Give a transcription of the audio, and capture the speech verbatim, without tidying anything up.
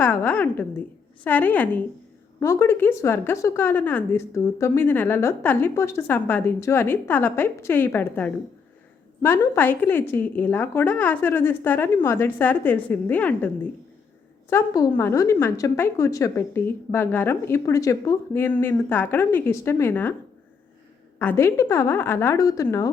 బావా అంటుంది. సరే అని మొగుడికి స్వర్గ సుఖాలను అందిస్తూ తొమ్మిది నెలల్లో తల్లి పోస్టు సంపాదించు అని తలపై చేయి పెడతాడు. మను పైకి లేచి ఇలా కూడా ఆశీర్వదిస్తారని మొదటిసారి తెలిసింది అంటుంది. సంపు మనుని మంచంపై కూర్చోపెట్టి, బంగారం ఇప్పుడు చెప్పు, నేను నిన్ను తాకడం నీకు ఇష్టమేనా? అదేంటి బావా అలా అడుగుతున్నావు?